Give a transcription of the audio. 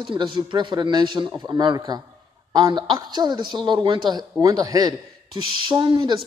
Me that I should pray for the nation of America. And actually, the Lord went ahead to show me the